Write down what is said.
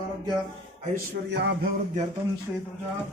ఆరోగ్య ఐశ్వర్యాభివృద్ధ్యర్థం శ్రీ తుజా.